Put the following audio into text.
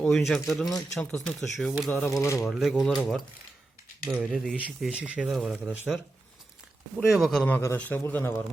Oyuncaklarını çantasında taşıyor. Burada arabaları var, legoları var. Böyle değişik değişik şeyler var arkadaşlar. Buraya bakalım arkadaşlar. Burada ne var?